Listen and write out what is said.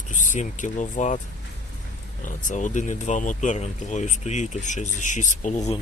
7 кВт. Це 1,2 мотор, він того і стоїть, тут ще зі 6,5.